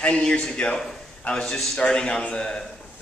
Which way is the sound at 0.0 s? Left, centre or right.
Left.